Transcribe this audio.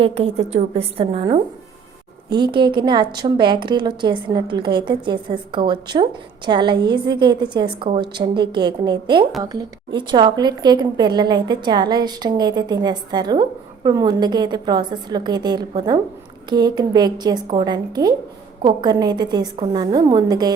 Cake అయితే చూపిస్తున్నాను. ఈ కేక్ని అచ్చం బేకరీలో చేసినట్లుగా అయితే చేసేసుకోవచ్చు. చాలా ఈజీగా అయితే చేసుకోవచ్చు అండి ఈ కేక్ని అయితే. ఈ చాక్లెట్ కేక్ని పిల్లలు అయితే చాలా ఇష్టంగా అయితే తినేస్తారు. ఇప్పుడు ముందుగా అయితే ప్రాసెస్లోకి అయితే వెళ్ళిపోదాం. కేక్ని బేక్ చేసుకోవడానికి కుక్కర్ని అయితే తీసుకున్నాను. ముందుగా.